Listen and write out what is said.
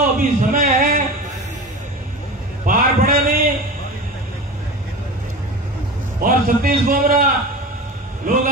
अभी समय है, पार पड़े नहीं। और 36 गोमरा लोग।